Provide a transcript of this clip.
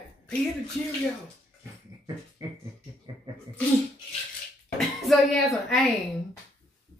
Pee in the Cheerio. So he has an aim.